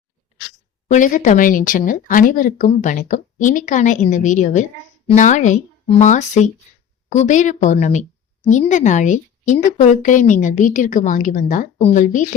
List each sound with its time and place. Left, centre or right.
0.9 s a woman's voice: left